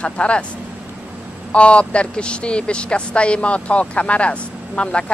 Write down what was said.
خطر است. آب در کشتی بشکسته ما تا کمر است. مملکت.